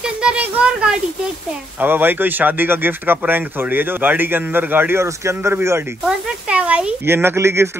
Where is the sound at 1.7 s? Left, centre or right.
Right.